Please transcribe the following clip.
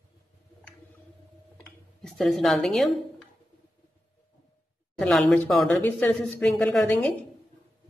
इस तरह से डाल देंगे हम। लाल मिर्च पाउडर भी इस तरह से स्प्रिंकल कर देंगे।